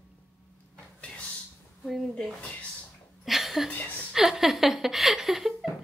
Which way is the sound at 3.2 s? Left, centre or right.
Centre.